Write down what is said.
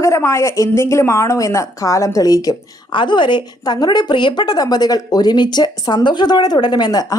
മായ എന്തെങ്കിലുമാണോ എന്ന് കാലം തെളിയിക്കും. അതുവരെ തങ്ങളുടെ പ്രിയപ്പെട്ട ദമ്പതികൾ ഒരുമിച്ച് സന്തോഷത്തോടെ തുടരുമെന്ന്.